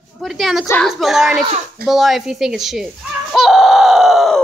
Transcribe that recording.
Put it down in the comments below if you think it's shit. Oh!